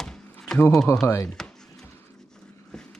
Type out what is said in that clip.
Good.